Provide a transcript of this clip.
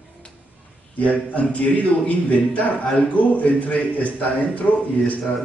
Y han querido inventar algo entre está dentro y está.